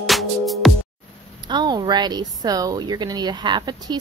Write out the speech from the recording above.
Alrighty, so you're going to need a half a